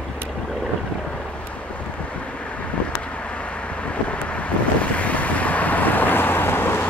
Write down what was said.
(no speech)